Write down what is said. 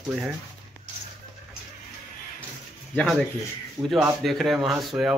कोई है। यहाँ देखिए, वो जो आप देख रहे हैं वहाँ सोया।